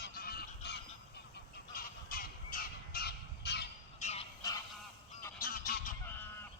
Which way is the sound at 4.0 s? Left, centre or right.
Left.